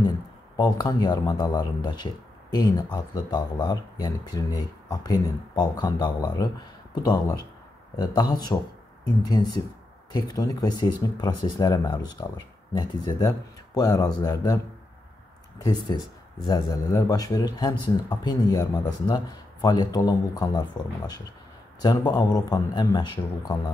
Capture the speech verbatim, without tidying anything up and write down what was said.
Balkan yarımadalarındakı eyni adlı dağlar, yəni Pireney, Apenin, Balkan dağları, bu dağlar daha çox intensiv tektonik və seysmik proseslərə məruz qalır. Nəticədə bu ərazilərdə tez-tez zəlzələlər baş verir. Həmçinin Apenin yarımadasında fəaliyyətdə olan vulkanlar formalaşır. Cənubi Avropanın ən məşhur vulkanlarından